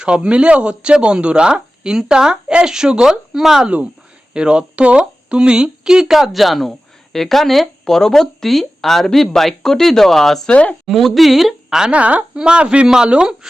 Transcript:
সব মিলিয়ে হচ্ছে বন্ধুরা ইনতা এ সুগল মালুম, এর অর্থ তুমি কি কাজ জানো। এখানে পরবর্তী আরবি বাক্যটি দেওয়া আছে মুদির আনা মাফি মালুম।